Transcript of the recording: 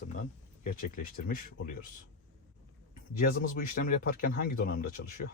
Gerçekleştirmiş oluyoruz. Cihazımız bu işlemleri yaparken hangi donanımda çalışıyor?